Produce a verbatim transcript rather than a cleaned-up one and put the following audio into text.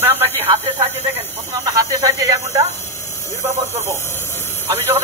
আমরা কি হাতের সাহায্যে দেখেন, প্রথমে আমরা হাতের সাহায্যে এই আগুনটা নির্বাপন করব। আমি যখন